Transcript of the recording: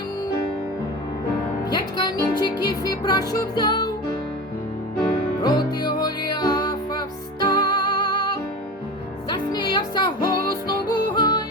П'ять камінчиків і пращу взяв, проти Голіафа встав, засміявся голосно бугай.